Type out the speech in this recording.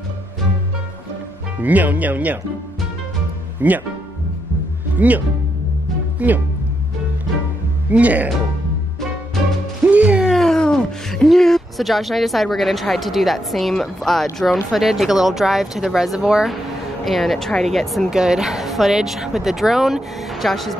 No, no, no. No. No. No. No. No. No. So Josh and I decided we're going to try to do that same drone footage, take a little drive to the reservoir and try to get some good footage with the drone. Josh is